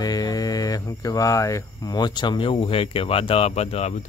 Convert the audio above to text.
એ શું કહેવાય, મોસમ એવું છે કે વાદળા બાદળા બધું.